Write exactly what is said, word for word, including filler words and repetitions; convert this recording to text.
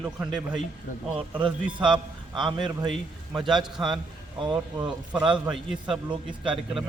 लोखंडे भाई और रज़वी साहब, आमिर भाई, मजाज खान और फराज भाई, ये सब लोग इस कार्यक्रम।